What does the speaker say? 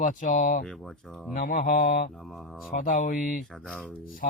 চ এব চ নমঃ নমঃ সদা ওই সদা।